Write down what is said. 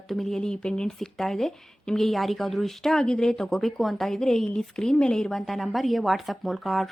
ಮಿಲಿಯಲ್ಲಿ ಈ ಪೆಂಡೆಂಟ್ ಸಿಗ್ತಾ ಇದೆ. ನಿಮಗೆ ಯಾರಿಗಾದರೂ ಇಷ್ಟ ಆಗಿದ್ರೆ, ತಗೋಬೇಕು ಅಂತ ಇದ್ದರೆ, ಇಲ್ಲಿ ಸ್ಕ್ರೀನ್ ಮೇಲೆ ಇರುವಂಥ ನಂಬರ್ಗೆ ವಾಟ್ಸಪ್ ಮೂಲಕ ಆರ್ಡರ್.